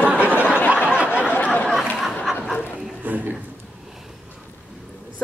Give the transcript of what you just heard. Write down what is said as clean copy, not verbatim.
Thank you.